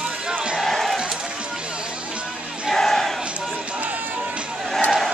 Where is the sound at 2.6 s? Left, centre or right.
Centre.